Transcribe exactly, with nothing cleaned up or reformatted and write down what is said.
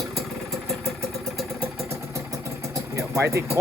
เนี่ยไฟติดครบ